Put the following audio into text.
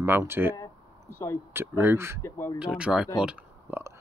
Mount it to the roof, to a tripod.